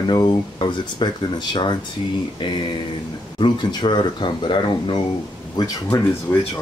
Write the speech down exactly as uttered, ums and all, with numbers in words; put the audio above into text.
I know I was expecting Ashanti and Blu Cantrell to come, but I don't know which one is which.